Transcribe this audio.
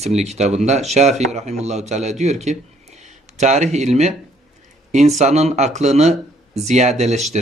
İsimli kitabında Şafii rahimullahu teala diyor ki tarih ilmi insanın aklını ziyadeleştirir.